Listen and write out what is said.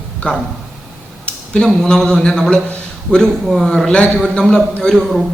കാരണമാണ്. പിന്നെ മൂന്നാമത് പറഞ്ഞാൽ നമ്മൾ ഒരു റിലാക്സ്, നമ്മൾ ഒരു